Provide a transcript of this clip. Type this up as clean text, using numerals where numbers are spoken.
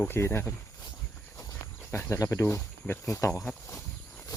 โอเคนะครับ ไปเดี๋ยวเราไปดูเบ็ดกันต่อครับ